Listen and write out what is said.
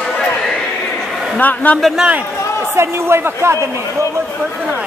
Number 9, it said New Wave Academy. What's the 9?